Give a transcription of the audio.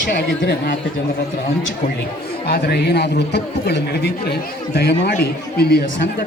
ಆಗಿದ್ದರೆ ನಾಲ್ಕು ಜನರ ಹತ್ರ ಹಂಚಿಕೊಳ್ಳಿ. ಆದರೆ ಏನಾದರೂ ತಪ್ಪುಗಳು ನಡೆದಿದ್ದರೆ ದಯಮಾಡಿ ಇಲ್ಲಿಯ ಸಂಘ.